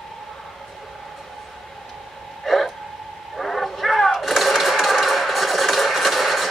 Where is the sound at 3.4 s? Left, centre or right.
Centre.